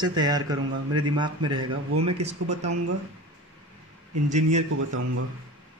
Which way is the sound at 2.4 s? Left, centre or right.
Right.